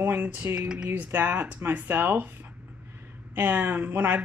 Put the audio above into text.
Going to use that myself. And when I've